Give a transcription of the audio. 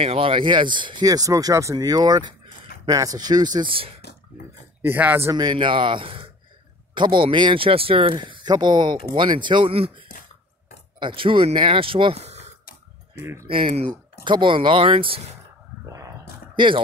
A lot of he has smoke shops in New York, Massachusetts. He has them in a couple in Manchester, one in Tilton, two in Nashua, and a couple in Lawrence. Wow. He has a